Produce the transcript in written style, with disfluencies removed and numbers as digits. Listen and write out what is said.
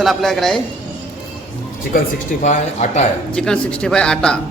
आपल्याकडे आहे. चिकन 65 आटा आहे. चिकन 65 आटा.